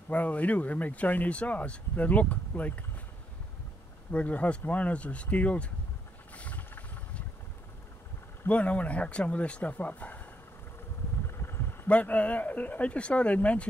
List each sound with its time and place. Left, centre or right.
0.1 s speech: left
4.1 s speech: left
6.3 s a sound: left
8.5 s speech: left
11.2 s a sound: left
11.9 s speech: left